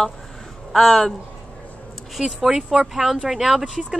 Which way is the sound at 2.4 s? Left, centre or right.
Centre.